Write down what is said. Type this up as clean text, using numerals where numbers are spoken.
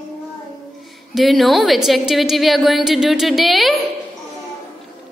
Do you know which activity we are going to do today?